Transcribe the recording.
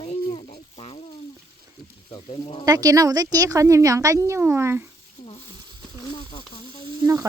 Tag kis no kuv twb ci qhov niag me nyuam nqaij nyuj. Noj qhov.